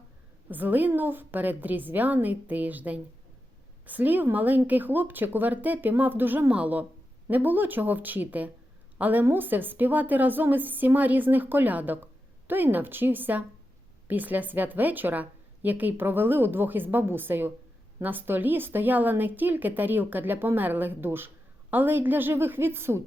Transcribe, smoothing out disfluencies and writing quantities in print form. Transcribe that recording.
Злинув передріздвяний тиждень. Слів маленький хлопчик у вертепі мав дуже мало, не було чого вчити, але мусив співати разом із всіма різних колядок, то й навчився. Після святвечора, який провели удвох із бабусею, на столі стояла не тільки тарілка для померлих душ, але й для живих відсутніх.